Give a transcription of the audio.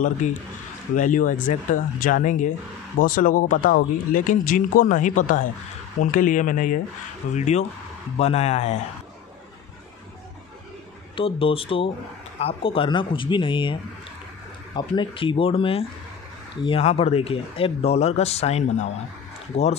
की value exact जानेंगे। बहुत से लोगों को पता होगी, लेकिन जिनको नहीं पता है उनके लिए मैंने ये वीडियो बनाया है। तो दोस्तों, आपको करना कुछ भी नहीं है, अपने कीबोर्ड में यहाँ पर देखिए एक डॉलर का साइन बना हुआ है, गौर।